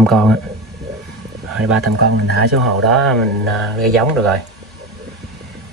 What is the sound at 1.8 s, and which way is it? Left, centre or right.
Speech, right.